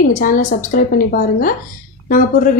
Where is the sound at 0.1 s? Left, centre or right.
Left.